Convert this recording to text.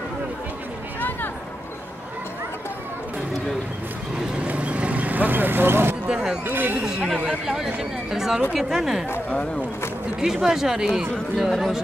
Dide hevdu wê bigihîne we. Ev zarokê te ne? Tu kîj bajarê li Rojava?